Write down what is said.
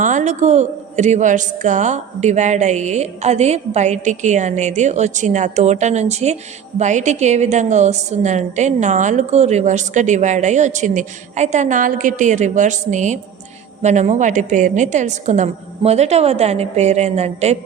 4 రివర్స్గా divide అయ్యి అది బయటికి అనేది వచ్చింది. ఆ తోట నుంచి బయటికి ఏ విధంగా వస్తుందంటే 4 రివర్స్గా డివైడ్ అయ్యి వచ్చింది. అయితే ఆ నాలుగిటి రివర్స్ని మనము వాటి పేరుని తెలుసుకుందాం. మొదటవ దాని పేరు ఏంటంటే.